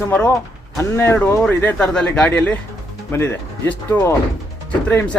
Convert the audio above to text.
ಸುಮಾರು 12 ಓವರ್ ಇದೇ ಥರದಲ್ಲಿ ಗಾಡಿಯಲ್ಲಿ ಬಂದಿದೆ. ಎಷ್ಟು ಚಿತ್ರಹಿಂಸೆ.